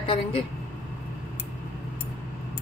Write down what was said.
करेंगे।